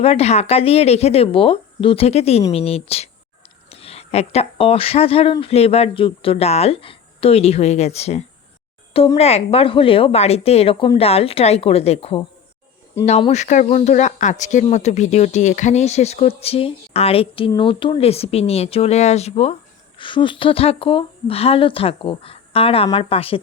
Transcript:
এবার ঢাকা দিয়ে রেখে দেব 2 থেকে 3 মিনিট। একটা অসাধারণ ফ্লেভারযুক্ত ডাল তৈরি হয়ে গেছে। তোমরা একবার হলেও বাড়িতে এরকম ডাল ট্রাই করে দেখো। নমস্কার বন্ধুরা, আজকের মতো ভিডিওটি এখানেই শেষ করছি। আর একটি নতুন রেসিপি নিয়ে চলে আসব। সুস্থ থাকো, ভালো থাকো আর আমার পাশে।